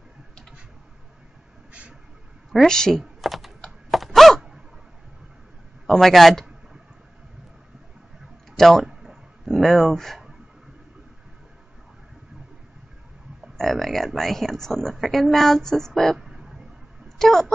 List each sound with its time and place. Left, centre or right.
1.7 s vehicle: right
2.6 s a woman's voice: centre
3.0 s typing: centre
3.9 s a sound: centre
5.9 s speech: centre
8.5 s speech: centre
8.8 s a sound: centre
9.5 s speech: centre
13.6 s speech: centre
16.2 s a sound: centre
17.2 s speech: centre